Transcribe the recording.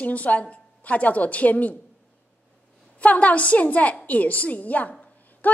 兴衰，它叫做天命。放到现在也是一样。各位。